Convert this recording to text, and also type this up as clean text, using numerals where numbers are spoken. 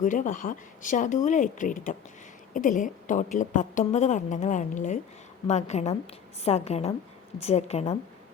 ഗുരവഹ ശാദൂല ക്രീഡിതം. ഇതിൽ ടോട്ടൽ 19 വർണ്ണങ്ങളാണുള്ളത്. മഗണം, സഗണം, ജഗണം,